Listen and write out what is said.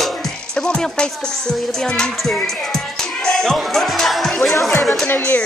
It won't be on Facebook, silly. It'll be on YouTube. Don't put me on What y'all say about the new year?